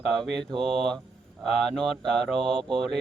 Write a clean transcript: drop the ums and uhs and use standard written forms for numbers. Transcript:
lokavidū anuttaro